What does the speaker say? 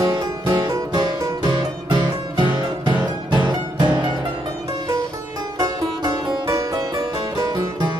(no speech)